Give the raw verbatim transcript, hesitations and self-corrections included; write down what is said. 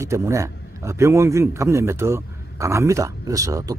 때문에 병원균 감염에 더 강합니다. 그래서 또.